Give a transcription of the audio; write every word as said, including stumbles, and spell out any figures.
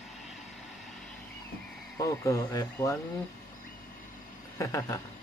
Poco F one.